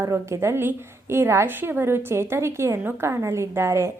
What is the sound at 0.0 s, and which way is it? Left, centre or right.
A woman's voice, right.